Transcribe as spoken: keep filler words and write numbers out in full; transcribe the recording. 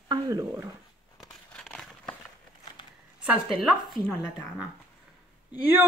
A loro. Saltellò fino alla tana. Io